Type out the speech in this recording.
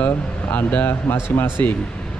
Anda masing-masing.